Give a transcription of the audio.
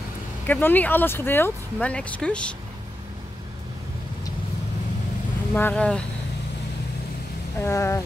Ik heb nog niet alles gedeeld, mijn excuus. Maar.